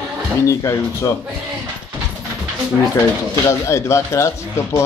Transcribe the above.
Vynikajúco. Vynikajúco. Teraz aj dvakrát to.